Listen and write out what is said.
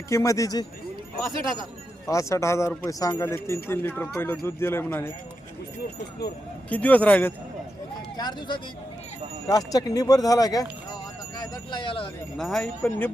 किंमत हिची? 65,000. 65,000 रुपये सांगाले. 3-3 लिटर पहिलं दूध दिलंय म्हणाले. किती दिवस राहिलेत? 4 दिवसात. कास्टक निबर झाला का? आता काय दटला यायला. नाही, पण.